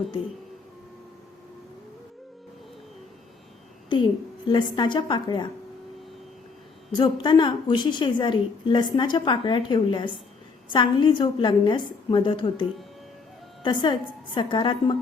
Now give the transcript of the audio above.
होते. 3. लसणाच्या पाकळ्या. झोपताना उशी शेजारी लसणाच्या पाकळ्या ठेवल्यास चांगली झोप लागण्यास मदत होते. तसंच सकारात्मक.